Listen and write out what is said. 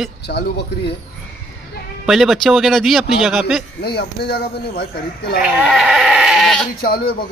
चालू बकरी है। पहले बच्चे वगैरह दिए अपनी जगह पे? नहीं, अपने जगह पे नहीं भाई, खरीद के लाया हूँ। बकरी चालू है।